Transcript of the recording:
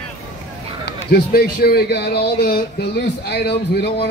Just make sure we got all the loose items. We don't want